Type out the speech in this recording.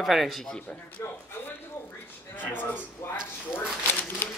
If I didn't she keep it? No, I went to go reach and I Jesus. Black shorts and.